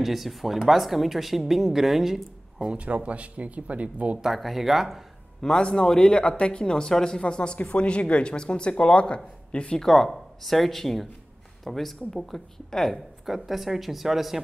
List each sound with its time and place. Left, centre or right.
0.0 s speech: centre
2.6 s speech: right
4.3 s speech: centre
5.4 s a man's voice: centre
6.1 s speech: left
9.8 s speech: centre